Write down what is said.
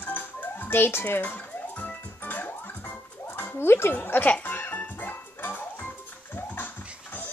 Day 2. Okay.